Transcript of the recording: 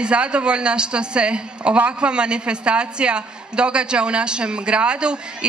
Zadovoljna što se ovakva manifestacija događa u našem gradu.